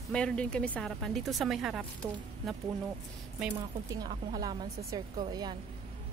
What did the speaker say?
Mayroon din kami sa harapan. Dito sa may harap to na puno. May mga kunti nga akong halaman sa circle. Ayan.